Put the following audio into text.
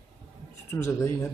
Sütümüze de yine